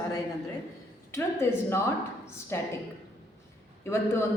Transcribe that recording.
ಏನಂದರೆ, truth is not static. ಇವತ್ತು ಒಂದು.